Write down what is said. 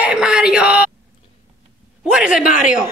Hey, Mario! What is it, Mario?